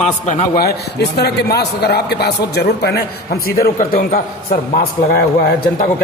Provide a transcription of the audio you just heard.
Mask पहना हुआ है। इस तरह के मास्क अगर आपके पास हो जरूर पहने। हम सीधे रुख करते हैं उनका। सर, मास्क लगाया हुआ है, जनता को।